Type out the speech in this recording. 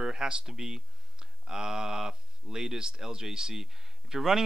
Has to be latest LJC. If you're running